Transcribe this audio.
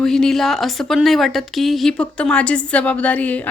गृहिणीला असं पण नाही वाटत की ही फक्त माझीच जबाबदारी आहे.